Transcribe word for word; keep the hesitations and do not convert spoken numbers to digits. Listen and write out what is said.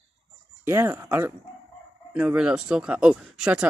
Yeah, I don't know where that stock at. Oh, shout out.